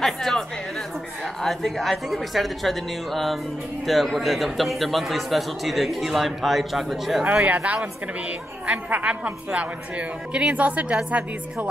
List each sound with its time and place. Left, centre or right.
0.0 s chatter: centre
1.2 s a man's voice: centre
7.4 s a woman's voice: right